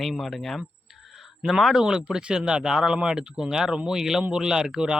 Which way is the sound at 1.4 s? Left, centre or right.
Centre.